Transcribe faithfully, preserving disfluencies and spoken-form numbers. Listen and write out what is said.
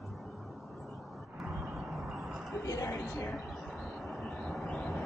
Maybe it already care.